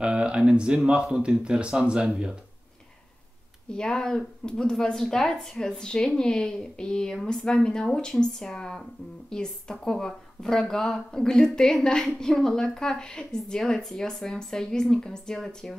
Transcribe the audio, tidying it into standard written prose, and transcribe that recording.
Einen Sinn macht und interessant sein wird. Я буду вас ждать с Женей, и мы с вами научимся из такого врага глютена и молока сделать ее своим союзником, сделать ее.